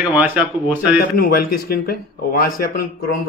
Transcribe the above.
वहाँ से आपको बहुत सारे अपने मोबाइल की स्क्रीन पे और वहाँ से अपन क्रोम।